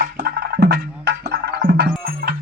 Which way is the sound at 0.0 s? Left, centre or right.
Right.